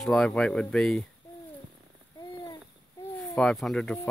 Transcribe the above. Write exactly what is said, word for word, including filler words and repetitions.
Live weight would be five hundred to